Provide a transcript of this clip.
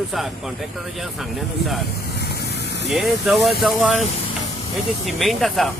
नुसार, कॉन्ट्रॅक्टराच्या सांगण्यानुसार हे जवळ जवळ हे जे सिमेंट आसा.